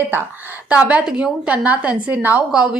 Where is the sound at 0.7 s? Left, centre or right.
Centre.